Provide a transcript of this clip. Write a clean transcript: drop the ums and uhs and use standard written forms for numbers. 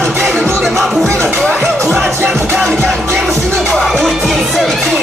때는 눈에만 보이는 거야. 굴하지 않고 달려가는 게 멋있는 거야. 우리 팀 세븐틴.